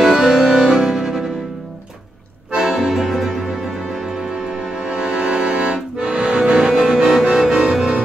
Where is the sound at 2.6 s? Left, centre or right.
Centre.